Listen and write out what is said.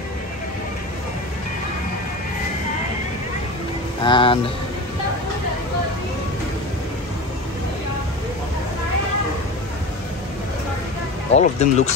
And all of them look